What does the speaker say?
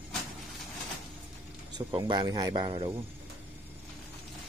Xúc khoảng 32 bao là đủ.